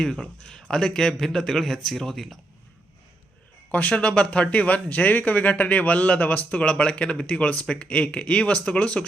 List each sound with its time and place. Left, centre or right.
0.0 s a man's voice: centre
3.7 s speech: left